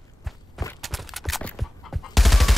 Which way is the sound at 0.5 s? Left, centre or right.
Centre.